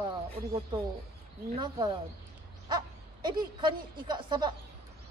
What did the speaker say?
オリゴ糖、なんか、あ、エビ、カニ、イカ、サバ。